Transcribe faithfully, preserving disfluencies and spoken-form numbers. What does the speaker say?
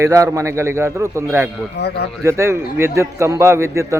ಐದಾರು ಮನೆಗಳಿಗಾದರೂ ತೊಂದರೆ ಆಗ್ಬೋದು. ಜೊತೆ ವಿದ್ಯುತ್ ಕಂಬ, ವಿದ್ಯುತ್.